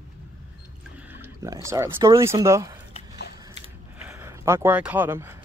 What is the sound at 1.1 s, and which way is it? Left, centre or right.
Speech, centre.